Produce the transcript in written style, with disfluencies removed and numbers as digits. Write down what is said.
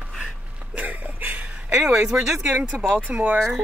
Anyways, we're just getting to Baltimore.